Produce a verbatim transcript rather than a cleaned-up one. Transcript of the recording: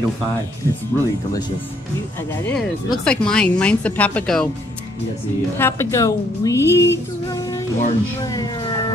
Oh five. It's really delicious. You, uh, that is. Yeah. Looks like mine. Mine's the Papago. You got the uh, Papago wheat orange.